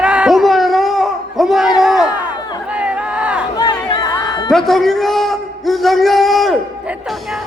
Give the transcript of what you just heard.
고마해라! 고마해라! 고마해라! 대통령은 윤석열! 대통령.